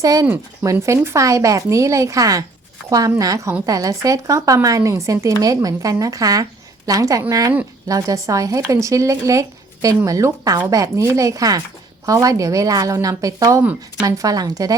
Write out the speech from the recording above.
นๆ เหมือนเฟรนช์ฟรายแบบนี้เลยค่ะ ความหนาของแต่ละเส้นก็ประมาณ1เซนติเมตรเหมือนกันนะคะ หลังจากนั้นเราจะซอยให้เป็นชิ้นเล็กๆ เป็นเหมือนลูกเต๋าแบบนี้เลยค่ะ เพราะว่าเดี๋ยวเวลาเรานำไปต้ม มันฝรั่งจะได้